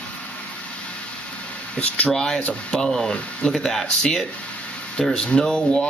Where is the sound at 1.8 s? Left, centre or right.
Left.